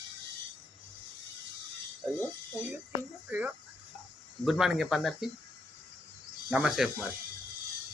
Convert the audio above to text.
అయ్యో అయ్యో అయ్యో అయ్యో. గుడ్ మార్నింగ్ చెప్పు అందరికి. నమస్తే చెప్పు మరి.